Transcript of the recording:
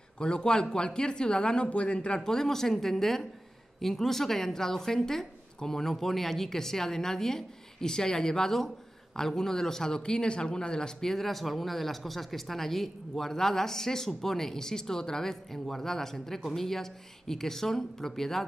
Con lo cual, cualquier ciudadano puede entrar. Podemos entender incluso que haya entrado gente, como no pone allí que sea de nadie, y se haya llevado alguno de los adoquines, alguna de las piedras o alguna de las cosas que están allí guardadas, se supone, insisto otra vez, en guardadas entre comillas, y que son propiedad.